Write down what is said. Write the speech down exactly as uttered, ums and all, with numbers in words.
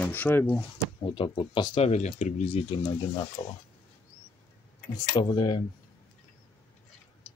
Шайбу вот так вот поставили приблизительно одинаково. Вставляем.